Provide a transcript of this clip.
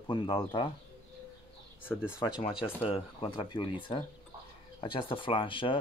Pun alta, să desfacem această contrapiuliță, această flanșă.